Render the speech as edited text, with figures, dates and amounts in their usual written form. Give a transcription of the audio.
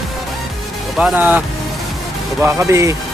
Baba na. Baba kami.